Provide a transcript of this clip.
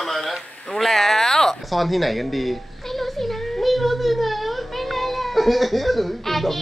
รู้แล้ว ซ่อนที่ไหนกันดี ไม่รู้สินะ ไม่รู้สินะ ไม่รู้เลย